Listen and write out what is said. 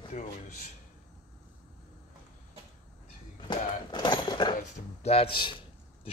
Do is take that. That's the